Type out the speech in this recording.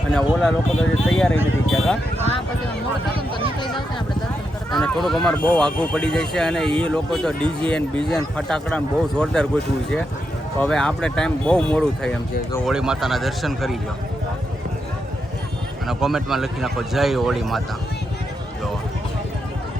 અને ઓલા લોકો તો હજી તૈયાર નથી થયા કા? હા, પછી મોડું થતું ને તો નીકળી જાવ ને આપણે દર્શન કરતા. અને થોડુંક અમારે બહુ આઘું પડી જાય છે અને એ લોકો તો ડીજે ને બીજે ને ફટાકડા ને બહુ જોરદાર ગોઠવું છે. તો હવે આપણે ટાઈમ બહુ મોડું થાય એમ છે. તો હોળી માતાના દર્શન કરી લો અને કોમેન્ટમાં લખી નાખો જય હોળી માતા. જો.